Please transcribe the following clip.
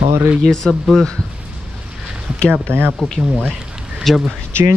और ये सब अब क्या बताएं आपको क्यों हुआ है। जब चेंज।